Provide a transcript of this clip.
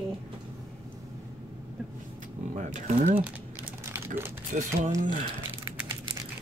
My turn. Go with this one.